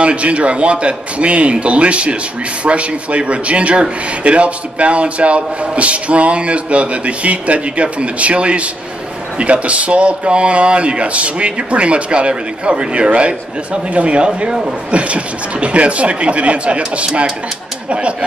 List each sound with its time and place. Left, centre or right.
0.0 s speech: right